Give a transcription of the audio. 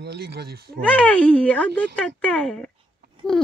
La lingua di fuori. Ehi, ho detto a te.